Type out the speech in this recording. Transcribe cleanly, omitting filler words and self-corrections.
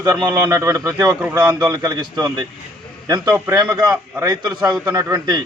ధర్మంలో ఉన్నటువంటి ప్రతి ఒక్కరు కూడా ఆందోళన కలిగిస్తుంది. ఎంతో ప్రేమగా రైతులు సాగుతున్నటువంటి.